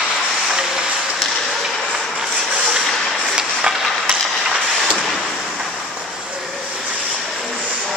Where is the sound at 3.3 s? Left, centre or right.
Centre.